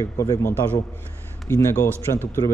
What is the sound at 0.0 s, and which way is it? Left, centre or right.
Speech, left.